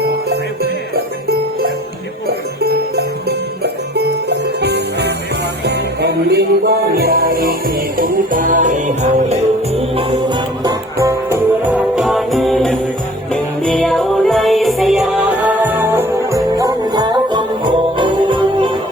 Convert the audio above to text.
แผ่นดินกว้างใหญ่ที่คุ้มกายเฮาอยู่นี้ สุราษฎร์ธานี หนึ่งเดียวในสยาม ท่านท้าวคำผง